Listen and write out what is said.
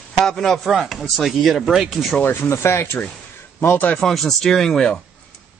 Hopping up front, looks like you get a brake controller from the factory, multi-function steering wheel.